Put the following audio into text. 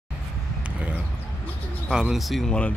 Yeah. I haven't seen one of